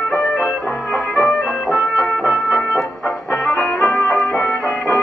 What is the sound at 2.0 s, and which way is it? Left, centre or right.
Music, left.